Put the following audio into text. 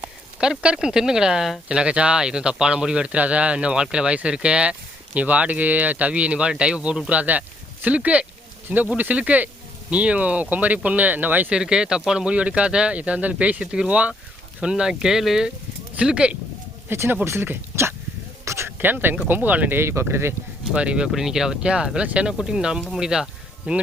கருக்கு கருக்குன்னு தின்னுங்கடா. சின்ன கச்சா, இதுவும் தப்பான முடிவு எடுத்துடாத. இன்னும் வாழ்க்கையில் வயசு இருக்கே, நீ வாடுக்கு தவி, நீ வாடு டைவை போட்டு விட்றாத. சிலுக்கு சின்ன போட்டு சிலுக்கு, நீ குமரி பொண்ணு, என்ன வயசு இருக்கு, தப்பான முடிவு எடுக்காத. இதாக இருந்தாலும் பேசி எடுத்துக்கிடுவான், சொன்னா கேளு. சிலுக்கை, ஏ சின்ன போட்டு சிலுக்கு. சா கிணத்த எங்கே கொம்பு கால் ஏறி பார்க்குறது பாரு. இவ எப்படி நிற்கிறா பத்தியா? இவெல்லாம் சேனை குட்டின்னு நம்ப முடியுதா? எங்கே?